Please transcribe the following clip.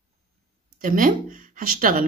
تمام. هشتغل.